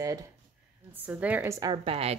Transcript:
So there is our bag.